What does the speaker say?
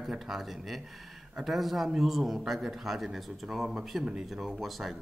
ထားခြင်းနဲ့အတန်းစားမျိုးစုံ target ထားခြင်းနဲ့ဆိုကျွန်တော်ကမဖြစ်မနေကျွန်တော် website.